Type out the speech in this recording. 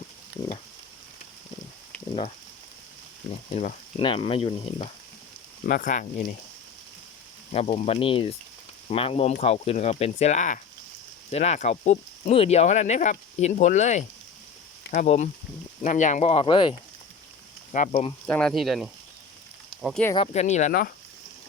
เห็นบ่ เห็นบ่ นี่เห็นบ่น้ำมาอยู่นี่เห็นบ่ มาข้างอยู่นี่ ครับผมบัดนี้ หมักบ่มเข้าขึ้นก็เป็นเซล่า เซล่าเข้าปุ๊บมือเดียวเท่านั้นเนี่ยครับ เห็นผลเลย ครับผม น้ำยางบ่ออกเลย ครับผมจังหน้าที่เดี๋ยวนี้ โอเคครับแค่นี้แหละเนาะ